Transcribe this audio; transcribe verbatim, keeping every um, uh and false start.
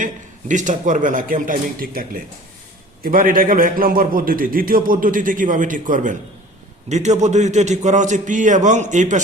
Disturb করবে না ক্যাম timing ঠিক থাকলে। এবার এটা গেল এক নম্বর পদ্ধতি। দ্বিতীয় পদ্ধতিতে কিভাবে ঠিক করবেন? দ্বিতীয় পদ্ধতিতে ঠিক করা হচ্ছে পি এবং এই।